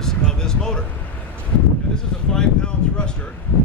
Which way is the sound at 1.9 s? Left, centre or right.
Centre.